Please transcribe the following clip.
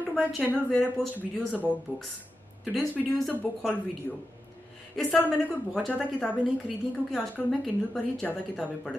To my channel where I post videos about books. Today's video is a book haul video. इस साल मैंने कोई बहुत ज़्यादा किताबें नहीं खरीदी हैं क्योंकि आजकल मैं किंडल पर ही ज़्यादा किताबें पढ़ती।